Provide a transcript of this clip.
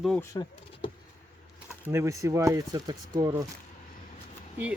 Довше, не висівається так скоро. І